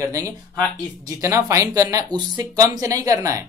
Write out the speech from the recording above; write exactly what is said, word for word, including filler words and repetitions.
कर देंगे। हाँ, इस जितना फाइंड करना है उससे कम से नहीं करना है।